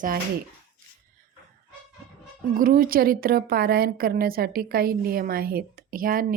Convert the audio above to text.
आहे. गुरुचरित्र पारायण करण्यासाठी काही नियम आहेत. ह्या.